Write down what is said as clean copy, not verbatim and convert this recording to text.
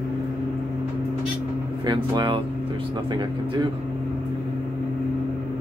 Fan's loud, there's nothing I can do.